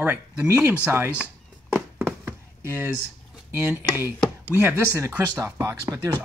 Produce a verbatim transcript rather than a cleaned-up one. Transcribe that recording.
All right, the medium size is in a, we have this in a Kristoff box, but there's